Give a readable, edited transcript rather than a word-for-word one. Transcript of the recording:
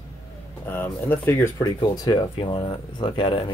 And the figure's pretty cool too, if you want to look at it.